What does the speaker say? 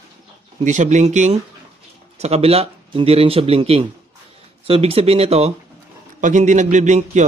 Hindi siya blinking. Sa kabila, hindi rin siya blinking. So, ibig sabihin nito, pag hindi nagble-blink yun,